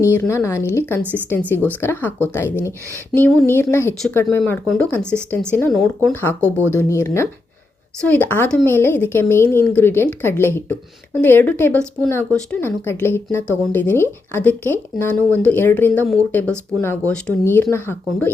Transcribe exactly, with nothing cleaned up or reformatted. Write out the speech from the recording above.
ನೀರನ್ನ ನಾನಿಲ್ಲಿ ಕನ್ಸಿಸ್ಟೆನ್ಸಿಗೋಸ್ಕರ ಹಾಕೋತಾ ಇದ್ದೀನಿ. ನೀವು ನೀರನ್ನ ಹೆಚ್ಚು ಕಡಿಮೆ ಮಾಡಿಕೊಂಡು ಕನ್ಸಿಸ್ಟೆನ್ಸಿನ ನೋಡ್ಕೊಂಡು ಹಾಕೋಬೋದು ನೀರನ್ನ. ಸೊ ಇದು ಆದಮೇಲೆ ಇದಕ್ಕೆ ಮೇನ್ ಇಂಗ್ರೀಡಿಯೆಂಟ್ ಕಡಲೆ ಹಿಟ್ಟು. ಒಂದು ಎರಡು ಟೇಬಲ್ ಸ್ಪೂನ್ ಆಗುವಷ್ಟು ನಾನು ಕಡಲೆ ಹಿಟ್ಟನ್ನ ತೊಗೊಂಡಿದ್ದೀನಿ. ಅದಕ್ಕೆ ನಾನು ಒಂದು ಎರಡರಿಂದ ಮೂರು ಟೇಬಲ್ ಸ್ಪೂನ್ ಆಗುವಷ್ಟು ನೀರನ್ನ ಹಾಕ್ಕೊಂಡು.